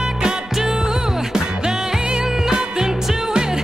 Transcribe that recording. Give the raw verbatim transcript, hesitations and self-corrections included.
I do. There ain't nothing to it.